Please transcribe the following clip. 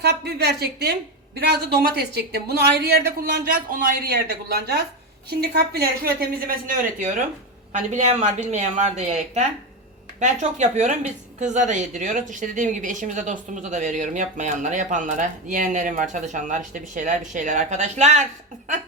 Kapya biber çektim. Biraz da domates çektim. Bunu ayrı yerde kullanacağız. Onu ayrı yerde kullanacağız. Şimdi kapyaları şöyle temizlemesini öğretiyorum. Hani bilen var bilmeyen var diyerekten. Ben çok yapıyorum. Biz kızlara da yediriyoruz. İşte dediğim gibi eşimize dostumuza da veriyorum. Yapmayanlara, yapanlara. Yeğenlerim var, çalışanlar, işte bir şeyler bir şeyler arkadaşlar.